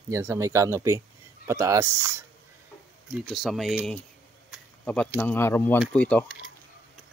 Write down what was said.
Yan sa may canopy pataas. Dito sa may tapat ng room 1 po ito.